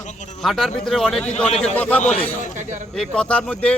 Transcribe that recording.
হাঁটার ভিতরে অনেকেই তো অনেকের কথা বলে, এই কথার মধ্যে।